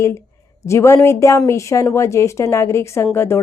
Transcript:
Jeevanvidya mission व ज्येष्ठ नागरिक संघ.